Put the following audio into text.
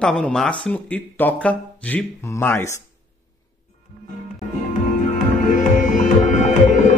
Tava no máximo e toca demais.